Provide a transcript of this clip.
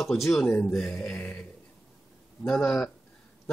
過去10年で、7